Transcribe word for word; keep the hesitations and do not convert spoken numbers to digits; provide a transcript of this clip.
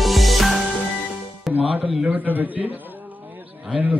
మాటలు నిలబెట్టబెట్టి ఆయన.